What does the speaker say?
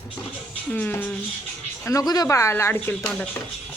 नको देऊ बाळाला अडकेल तोंडात.